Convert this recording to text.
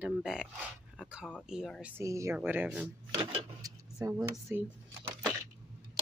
Them back. I call ERC or whatever. So we'll see.